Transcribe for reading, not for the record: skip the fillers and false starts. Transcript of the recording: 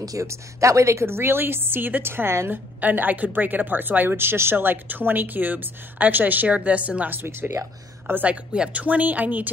Cubes. That way they could really see the 10 and I could break it apart. So I would just show like 20 cubes. I shared this in last week's video. I was like, we have 20. I need to